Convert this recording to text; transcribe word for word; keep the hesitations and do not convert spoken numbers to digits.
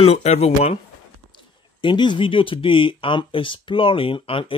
Hello everyone. In this video today, I'm exploring and